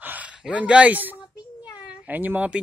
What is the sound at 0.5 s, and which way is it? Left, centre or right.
A man's voice, centre.